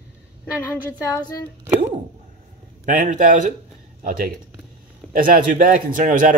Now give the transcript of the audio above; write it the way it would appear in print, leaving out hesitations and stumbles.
900,000. Ooh, 900,000? I'll take it. That's not too bad considering I was out of